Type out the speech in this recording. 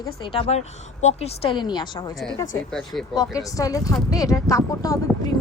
ঠিক আছে, এটা আবার পকেট স্টাইলে নিয়ে আসা হয়েছে, ঠিক আছে, পকেট স্টাইলে থাকবে। এটার কাপড়টা হবে।